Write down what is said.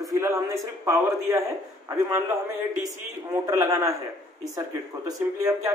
तो फिलहाल हमने सिर्फ पावर दिया है। अभी मान लो हमें ये डीसी मोटर लगाना है इस सर्किट को, तो सिंपली हम क्या